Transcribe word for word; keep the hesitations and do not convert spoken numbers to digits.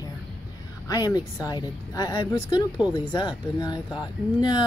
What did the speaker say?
I am excited. I, I was going to pull these up, and then I thought, no.